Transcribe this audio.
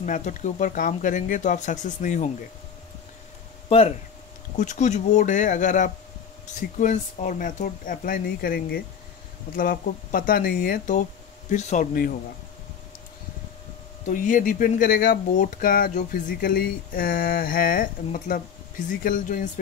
Method के ऊपर काम करेंगे तो आप सक्सेस नहीं होंगे। पर कुछ कुछ बोर्ड है, अगर आप सीक्वेंस और मेथड अप्लाई नहीं करेंगे, मतलब आपको पता नहीं है, तो फिर सॉल्व नहीं होगा। तो ये डिपेंड करेगा बोर्ड का जो फिजिकली है, मतलब फिजिकल जो।